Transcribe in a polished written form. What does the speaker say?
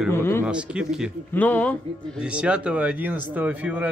Вот у нас скидки. Но 10-11 февраля.